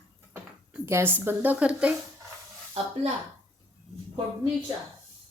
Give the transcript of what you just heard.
Gas बंद करते. आपला फोडणीच्या.